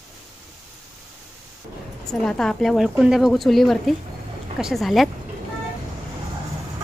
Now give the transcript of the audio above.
चला आता आपल्या वळकुंद्या बघू चुलीवरती कशा झाल्यात.